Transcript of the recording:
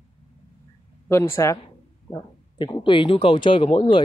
Gân sáng. Đó. Thì cũng tùy nhu cầu chơi của mỗi người.